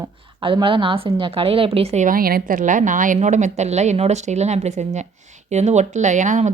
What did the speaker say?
அது மாதிரி தான் நான் செஞ்சேன். கடையில் எப்படி செய்வாங்க எனக்கு தெரில. நான் என்னோடய மெத்தடில் என்னோடய ஸ்டைலில் நான் இப்படி செஞ்சேன். இது வந்து ஒட்டலை. ஏன்னா நம்ம.